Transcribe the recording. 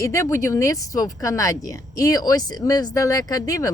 Іде будівництво в Канаді. І ось ми здалека дивимося.